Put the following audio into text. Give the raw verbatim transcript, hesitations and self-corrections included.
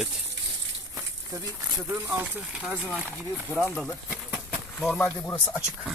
Tabii çadırın altı her zamanki gibi brandalı. Normalde burası açık.